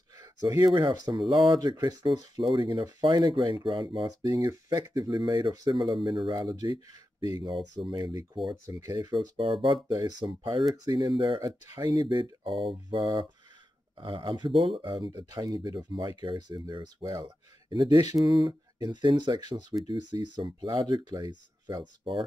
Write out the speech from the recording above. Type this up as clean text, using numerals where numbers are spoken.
So here we have some larger crystals floating in a finer grained groundmass, being effectively made of similar mineralogy, being also mainly quartz and K-feldspar, but there is some pyroxene in there, a tiny bit of amphibole, and a tiny bit of mica is in there as well. In addition, in thin sections, we do see some plagioclase feldspar.